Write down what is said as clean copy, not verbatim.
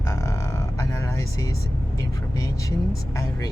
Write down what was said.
Analysis information. I